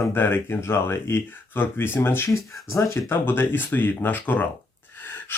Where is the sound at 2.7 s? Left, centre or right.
Left.